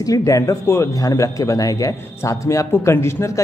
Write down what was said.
Basically dandruff को ध्यान में रख के बनाया गया है। साथ में आपको कंडीशनर का।